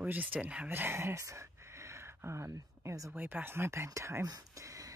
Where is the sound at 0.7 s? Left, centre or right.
Right.